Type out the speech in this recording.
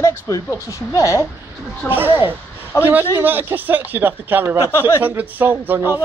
Next boot box was from there to like there. I mean, Can you imagine the amount of cassettes you'd have to carry around 600 songs on your